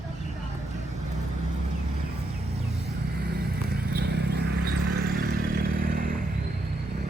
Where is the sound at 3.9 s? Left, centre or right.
Right.